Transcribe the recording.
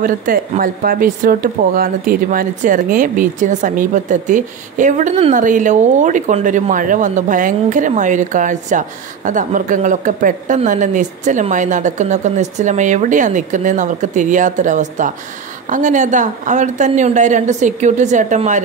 പുരത്തെ മൽപ്പ ബീച്ചിലോട്ട് പോകാമെന്ന് തീരുമാനിച്ചിറങ്ങി ബീച്ചിന് സമീപത്തെത്തി. എവിടെ നിന്നറിയില്ല ഓടിക്കൊണ്ടൊരു മഴ വന്നു. ഭയങ്കരമായൊരു കാഴ്ച. അതാ മൃഗങ്ങളൊക്കെ പെട്ടെന്ന് തന്നെ നിശ്ചലമായി നടക്കുന്നൊക്കെ നിശ്ചലമായി എവിടെയാണ് നിൽക്കുന്നതെന്ന് അവർക്ക് തിരിയാത്തൊരവസ്ഥ. അങ്ങനെ അതാ അവിടെ തന്നെ ഉണ്ടായ രണ്ട് സെക്യൂരിറ്റി ചേട്ടന്മാർ.